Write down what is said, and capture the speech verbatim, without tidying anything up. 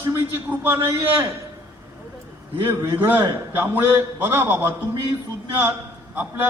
लक्ष्मीची कृपा नाहीये, हे वेगळं आहे. त्यामुळे बघा बाबा, तुम्ही सुज्ञात आपल्या.